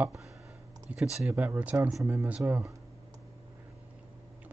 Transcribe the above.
You could see a better return from him as well.